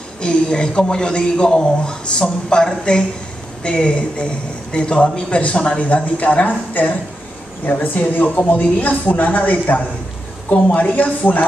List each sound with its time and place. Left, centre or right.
0.2 s a man's voice: centre